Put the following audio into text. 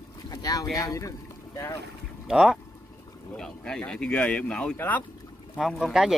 Chao chao vậy đó. Đó. Trời, cái gì vậy thì ghê vậy ông nội. Cá lóc. Không, con cá gì?